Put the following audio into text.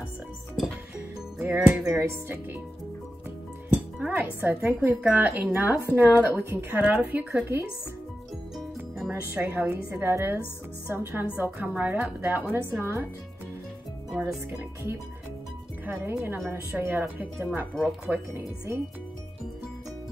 Very, very sticky. All right, so I think we've got enough now that we can cut out a few cookies. I'm gonna show you how easy that is. Sometimes they'll come right up, but that one is not. We're just gonna keep cutting, and I'm gonna show you how to pick them up real quick and easy.